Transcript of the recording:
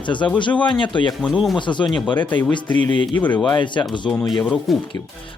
За виживання, то як в минулому сезоні бере та й вистрілює і вривається в зону єврокубків.